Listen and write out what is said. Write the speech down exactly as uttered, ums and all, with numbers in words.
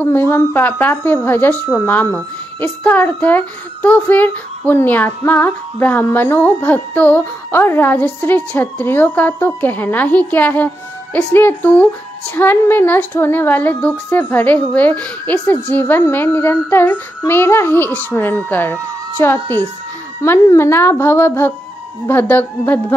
मिमं प्राप्य भजस्व माम। इसका अर्थ है तो फिर पुण्यात्मा ब्राह्मणों, भक्तों और राजश्री क्षत्रियों का तो कहना ही क्या है। इसलिए तू क्षण में नष्ट होने वाले दुख से भरे हुए इस जीवन में निरंतर मेरा ही स्मरण कर। चौंतीस। मन मना भव भक।